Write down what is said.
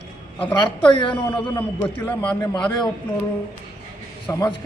ಅದರ ಅರ್ಥ ಏನು ಅನ್ನೋದು ನಮಗೆ ಗೊತ್ತಿಲ್ಲ. ಮಾನ್ಯ ಮಹದೇವಪ್ಪನವರು ಸಮಾಜ.